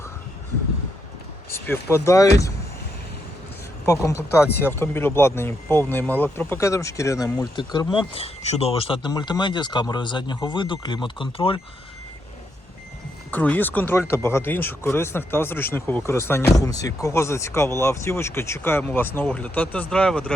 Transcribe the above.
Співпадають. По комплектації автомобіль обладнаний повним електропакетом, шкіряне мультикермо, чудове штатне мультимедіа з камерою заднього виду, клімат-контроль, круїз-контроль та багато інших корисних та зручних у використанні функцій. Кого зацікавила автівочка, чекаємо вас на огляд та тест-драйв.